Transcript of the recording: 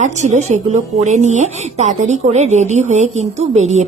ছিল সেগুলো করে নিয়ে তাড়াতাড়ি করে রেডি হয়ে কিন্তু বেরিয়ে।